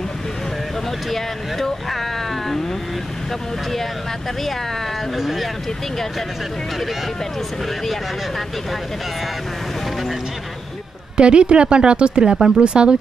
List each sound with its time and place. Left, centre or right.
1.1 s speech: centre
5.1 s speech: centre
11.1 s speech: right